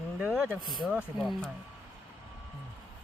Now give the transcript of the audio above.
เด้อจังสีเด้อสิบอกให้